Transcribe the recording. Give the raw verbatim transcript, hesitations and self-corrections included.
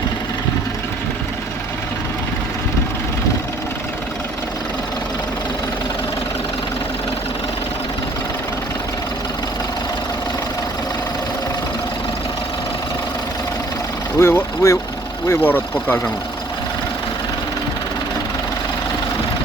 Ви, ви, виворот покажемо.